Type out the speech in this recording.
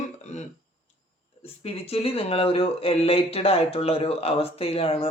Spiritually നിങ്ങളൊരു enlightened ആയിട്ടുള്ള ഒരു അവസ്ഥയിലാണ്.